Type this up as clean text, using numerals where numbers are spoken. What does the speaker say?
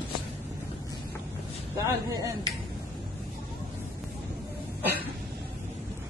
تعال هي انت.